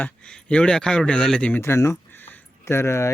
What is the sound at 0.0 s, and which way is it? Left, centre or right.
A man's voice, left.